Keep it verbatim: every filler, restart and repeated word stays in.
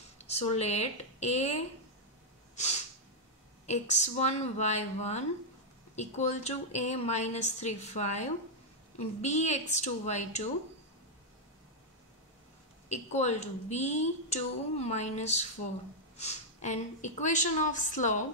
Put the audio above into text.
So let A x one y one equal to A minus three five, B x two y two equal to B two minus four, and equation of slope.